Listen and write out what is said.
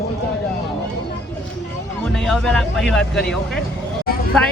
હું નહીં હવે પેલા પછી વાત કરીએ, ઓકે.